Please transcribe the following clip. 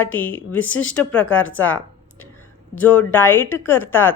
विशिष्ट प्रकारचा जो डाएट करतात.